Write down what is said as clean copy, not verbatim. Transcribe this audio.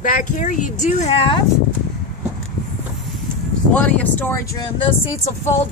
Back here you do have plenty of storage room. Those seats will fold